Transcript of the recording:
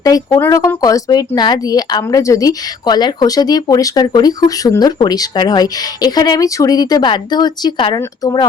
তাই কোনো রকম কসবাইট না দিয়ে আমরা যদি কলার খোসা দিয়ে পরিষ্কার করি, খুব সুন্দর পরিষ্কার হয়। এখানে আমি ছুরি দিতে বাধ্য হচ্ছি, কারণ তোমরা